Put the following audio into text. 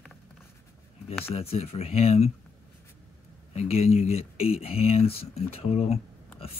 I guess that's it for him. Again, you get 8 hands in total, a